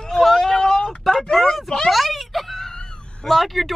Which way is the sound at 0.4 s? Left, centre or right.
Centre.